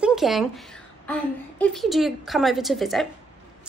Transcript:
Thinking, if you do come over to visit,